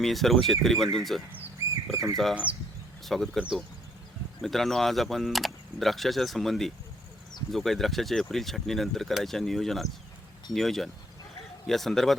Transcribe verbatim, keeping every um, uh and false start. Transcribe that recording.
मी सर्व शेतकरी बंधूंचं प्रथमचा स्वागत करतो. मित्रांनो, आज आपण द्राक्षाच्या संबंधी जो काही द्राक्षाच्या एप्रिल छाटणीनंतर करायच्या नियोजनात नियोजन या संदर्भात.